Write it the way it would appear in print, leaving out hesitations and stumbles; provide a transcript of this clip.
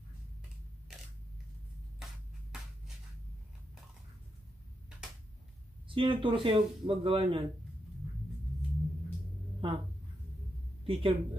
Sino nagturo sa'yo maggawa niyan? Ha? Teacher.